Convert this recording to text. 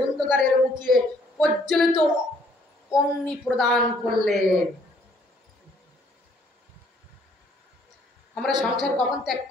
ধুন্ধুকারের মুখে প্রজ্বলিত অগ্নি প্রদান করলেন। আমরা সংসার কখন ত্যাগ